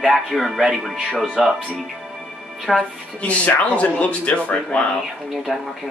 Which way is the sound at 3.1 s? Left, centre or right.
Left.